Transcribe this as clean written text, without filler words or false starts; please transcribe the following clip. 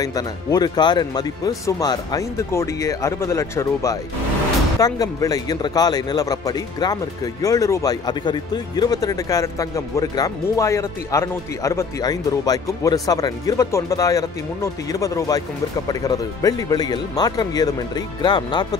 ஒரு காரின் மதிப்பு சுமார் 5 கோடியே 60 லட்சம் ரூபாய். தங்கம் விலை இன்று காலை நிலவரப்படி கிராமிற்கு 7 ரூபாய் அதிகரித்து 22 கேரட் தங்கம் ஒரு கிராம் 3665 ரூபாய்க்கும் ஒரு சவரன் 29,320 ரூபாய்க்கும் விற்கப்படுகிறது. வெள்ளி விலையில் மாற்றம் ஏதுமின்றி கிராம்